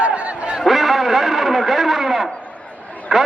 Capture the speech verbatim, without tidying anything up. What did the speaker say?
கயிறு போடுங்க, கயிறு போடுங்க.